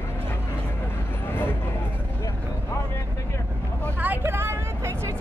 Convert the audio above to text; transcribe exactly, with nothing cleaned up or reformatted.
All right, man, take care. Hi, can I have a picture?